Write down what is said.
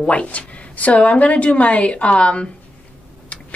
White. So I'm going to do my